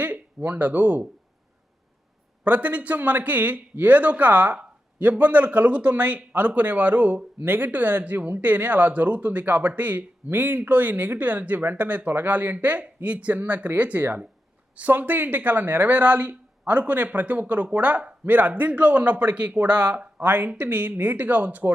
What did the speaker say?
ఉండదు. ప్రతినిత్యం మనకి ఏదో ఒక ఇబ్బందులు కలుగుతున్నాయి అనుకునేవారు నెగిటివ్ ఎనర్జీ ఉంటేనే అలా జరుగుతుంది. కాబట్టి మీ ఇంట్లో ఈ నెగిటివ్ ఎనర్జీ వెంటనే తొలగాలి అంటే ఈ చిన్న క్రియ చేయాలి. సొంత ఇంటి కల నెరవేరాలి అనుకునే ప్రతి ఒక్కరూ కూడా మీరు అద్దింట్లో ఉన్నప్పటికీ కూడా ఆ ఇంటిని నీట్గా ఉంచుకోవడం.